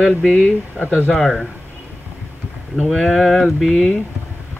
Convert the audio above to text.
B. Atazar. Noel B.